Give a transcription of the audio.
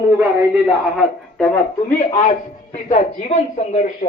उभा राहिलेला आहात. तेव्हा तुम्ही आज तिचा जीवन संघर्ष.